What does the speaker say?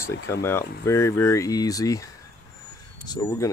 They come out very, very easy. So we're going